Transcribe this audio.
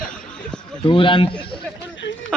2 runs.